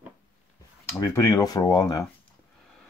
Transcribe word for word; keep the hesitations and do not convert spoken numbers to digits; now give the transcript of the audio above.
I've been putting it off for a while now.